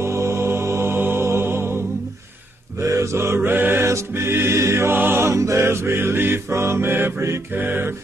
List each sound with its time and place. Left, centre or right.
0.0 s music: right
0.9 s music: right
2.8 s mantra: right
3.3 s mantra: right
3.8 s music: right
4.9 s music: right
5.2 s chant: right
7.5 s mantra: right